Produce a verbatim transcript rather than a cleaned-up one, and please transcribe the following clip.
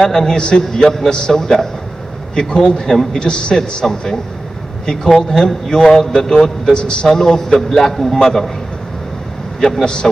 And he said, Yabna Sauda. He called him, he just said something. He called him, you are the, daughter, the son of the black mother. Yabna.